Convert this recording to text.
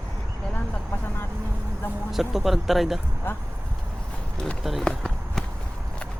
Kailangan lagpasan natin yung damuhan. Sakto parang taray da. Ha? Parang taray da.